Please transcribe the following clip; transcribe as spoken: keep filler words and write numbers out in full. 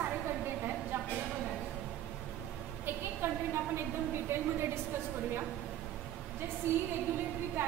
सारे कंटेंट आहेत जे आपल्याला बघायचे. एक एक कंटेंट आपण एकदम डिटेलमध्ये डिस्कस करूया. जे C regulatory.